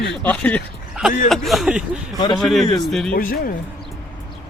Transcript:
Hayır. Ne geldi? Kameraya göstereyim. Oje mi?